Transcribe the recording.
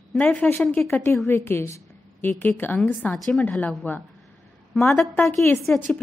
नए फैशन के कटे हुए केश, एक एक अंग सांचे में ढला हुआ। मादकता की इससे अच्छी।